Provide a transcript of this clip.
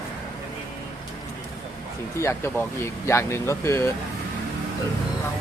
สิ่งที่อยากจะบอกอีกอย่างหนึ่งก็คือ